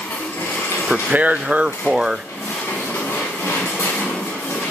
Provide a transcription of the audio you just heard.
Prepared her for.